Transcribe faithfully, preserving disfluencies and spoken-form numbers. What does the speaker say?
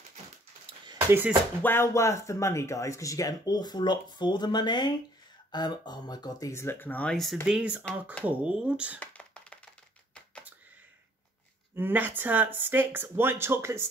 This is well worth the money, guys, because you get an awful lot for the money. Um, oh my God, these look nice. So these are called Netta Sticks, white chocolate.